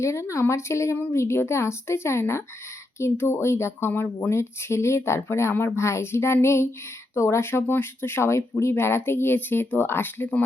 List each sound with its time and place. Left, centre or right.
0.0 s speech: left
4.3 s speech: left